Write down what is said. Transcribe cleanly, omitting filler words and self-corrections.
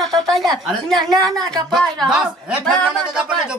तो तैया नाना के पाइ रहो। 10 ए फेर नाना के पाइ।